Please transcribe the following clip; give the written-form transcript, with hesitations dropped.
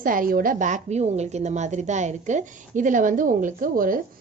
சாரியோட back view உங்களுக்கு இந்த மாதிரி தான் இருக்குது. இதில் வந்து உங்களுக்கு ஒரு